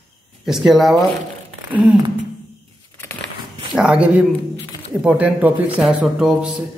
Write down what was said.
इसके अलावा आगे भी important topics isotopes,